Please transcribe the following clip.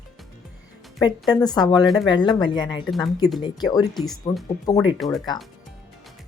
പെട്ടെന്ന് സവാളയുടെ വെള്ളം വലിയാനായിട്ട് നമുക്കിതിലേക്ക് 1 ടീസ്പൂൺ ഉപ്പും കൂടി ഇട്ട് കൊടുക്കാം.